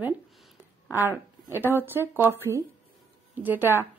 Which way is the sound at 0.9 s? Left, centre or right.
Right.